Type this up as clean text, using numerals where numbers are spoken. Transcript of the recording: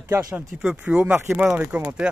Cache un petit peu plus haut, marquez-moi dans les commentaires.